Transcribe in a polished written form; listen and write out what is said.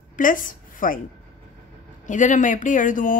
plus 5. இதை நம்ம எப்படி எழுதுவோம்?